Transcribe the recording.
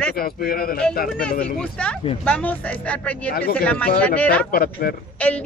Que nos pudiera adelantar El lunes, si gusta, vamos a estar pendientes en la mañanera. Para tener. El